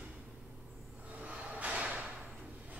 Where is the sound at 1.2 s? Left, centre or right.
Right.